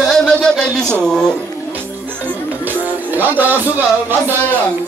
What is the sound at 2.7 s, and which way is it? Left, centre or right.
Music, right.